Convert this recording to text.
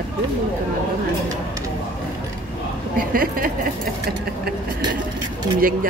Dulu teman-teman. 唔認。